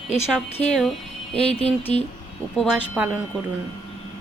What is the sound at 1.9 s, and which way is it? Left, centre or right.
Music, centre.